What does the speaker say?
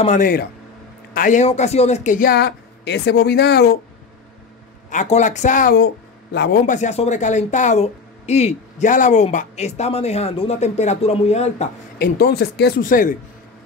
Manera. Hay en ocasiones que ya ese bobinado ha colapsado, la bomba se ha sobrecalentado y ya la bomba está manejando una temperatura muy alta. Entonces, ¿qué sucede?